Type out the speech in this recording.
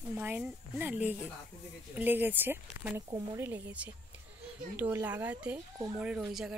মায়ের না লেগেছে, মানে কোমরে লেগেছে। তো লাগাতে কোমরের ওই জায়গা।